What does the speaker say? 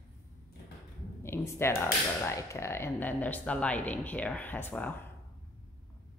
Instead of like, and then there's the lighting here as well.